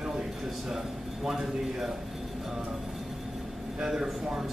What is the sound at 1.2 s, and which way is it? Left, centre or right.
Speech, centre.